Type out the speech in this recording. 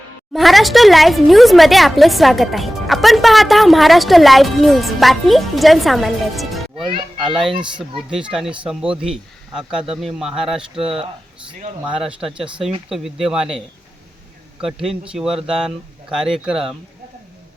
Maharashtra live news मध्ये आपले स्वागत आहे. आपण पाहत आहात महाराष्ट्र लाईव्ह न्यूज, बातमी जनसामान्याची. वर्ल्ड अलायन्स बुद्धिस्ट आणि संबोधी अकादमी महाराष्ट्राच्या संयुक्त विद्यमाने कठीण चिवरदान कार्यक्रम.